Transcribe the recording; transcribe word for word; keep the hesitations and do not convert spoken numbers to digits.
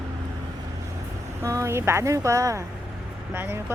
어, 이 마늘과 마늘과.